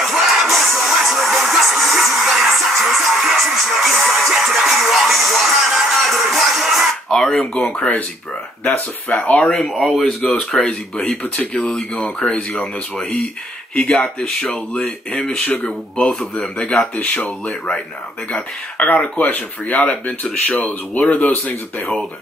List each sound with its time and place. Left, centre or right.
0.0 s music: centre
7.1 s speech: centre
9.2 s speech: left
9.5 s speech: centre
13.7 s speech: centre
15.4 s speech: left
16.0 s speech: centre
16.9 s speech: left
18.9 s speech: left